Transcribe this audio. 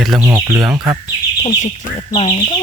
ห็ดละโงกเหลืองครับ เพิ่นสิเกิดใหม่